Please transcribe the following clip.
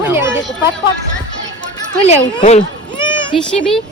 શું લેવું દીકુ? પટ પટ શું લેવું? ફૂલ. જેસીબી.